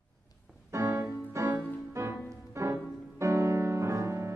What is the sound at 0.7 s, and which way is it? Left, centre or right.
Music, right.